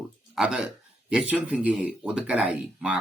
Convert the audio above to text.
അത് യശ്വന്ത് സിൻഹയെ ഒതുക്കലായി മാറി.